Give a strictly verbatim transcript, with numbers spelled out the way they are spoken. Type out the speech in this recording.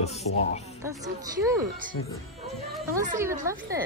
A sloth. That's so cute. Felicity would love this.